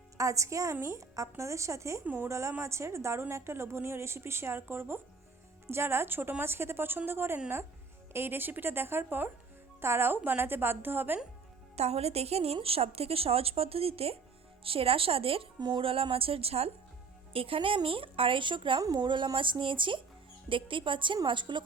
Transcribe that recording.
আজকে আমি আপনাদের সাথে মৌরলা মাছের দারুণ একটা লোভনীয় রেসিপি শেয়ার করব। যারা ছোট মাছ খেতে পছন্দ করেন না, এই রেসিপিটা দেখার পর তারাও বানাতে বাধ্য হবেন। তাহলে দেখে নিন সবথেকে সহজ পদ্ধতিতে সেরা স্বাদের মৌরলা মাছের ঝাল। এখানে আমি 250 গ্রাম মৌরলা মাছ নিয়েছি। দেখতেই পাচ্ছেন মাছগুলো।